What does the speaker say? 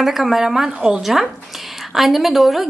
Ben de kameraman olacağım. Anneme doğru.